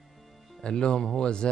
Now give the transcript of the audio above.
قال لهم هو.